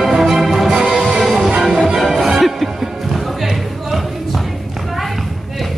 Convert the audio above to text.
Oké, geloof ik misschien 5, nee.